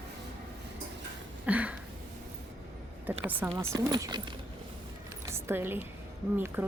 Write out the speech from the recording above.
Така сама сумочка. Стилі мікро.